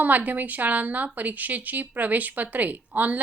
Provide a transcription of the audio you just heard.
माध्यमिक शाळांना परीक्षेची प्रवेशपत्रे ऑनलाईन.